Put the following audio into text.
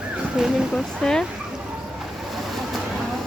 Swimming করছে।